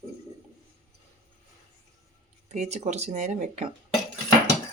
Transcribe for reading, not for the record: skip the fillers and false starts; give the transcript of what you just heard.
തേച്ച് കുറച്ച് നേരം വെക്കണം.